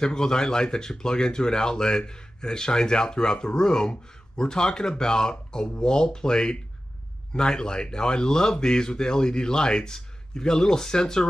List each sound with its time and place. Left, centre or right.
0.0 s speech: centre